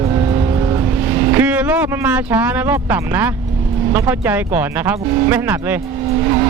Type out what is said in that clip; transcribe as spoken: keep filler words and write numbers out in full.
คือรอบมันมาช้านะรอบต่ำนะ ต้องเข้าใจก่อนนะครับ ไม่ถนัดเลย